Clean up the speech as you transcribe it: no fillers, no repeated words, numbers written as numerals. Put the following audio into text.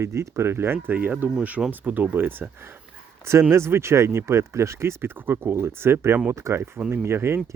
Перейдіть, перегляньте, я думаю, що вам сподобається. Це не звичайні пет-пляшки з-під Кока-Коли, це прямо от кайф. Вони м'ягенькі.